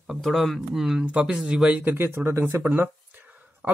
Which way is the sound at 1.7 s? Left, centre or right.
Right.